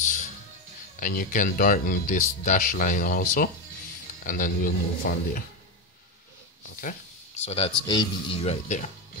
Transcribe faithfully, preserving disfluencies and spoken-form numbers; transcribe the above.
And you can darken this dash line also, and then we'll move on there. Okay, so that's A B E right there.